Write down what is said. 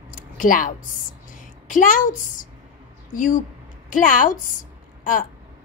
Clouds. Clouds.